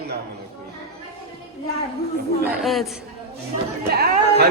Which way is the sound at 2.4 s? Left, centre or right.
Centre.